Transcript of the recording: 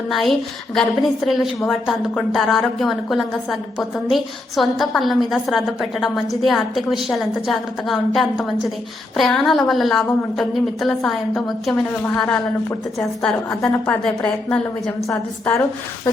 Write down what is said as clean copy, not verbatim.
ఉన్నాయి. గర్భిణీ స్త్రీలు శుభవార్త అందుకుంటారు. ఆరోగ్యం అనుకూలంగా సాగిపోతుంది. సొంత పనుల మీద శ్రద్ధ పెట్టడం మంచిది. ఆర్థిక విషయాలు ఎంత జాగ్రత్తగా ఉంటే అంత మంచిది. ప్రయాణాల వల్ల లాభం ఉంటుంది. మిత్రుల సాయంతో ముఖ్యమైన వ్యవహారాలను పూర్తి చేస్తారు. అదనపు ఆదాయ ప్రయత్నాల్లో విజయం సాధిస్తారు.